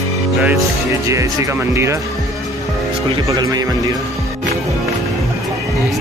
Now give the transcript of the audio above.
Guys ये GIC का मंदिर है, स्कूल के बगल में ये मंदिर है।